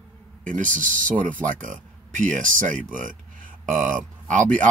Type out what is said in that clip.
And this is sort of like a PSA, but I'll be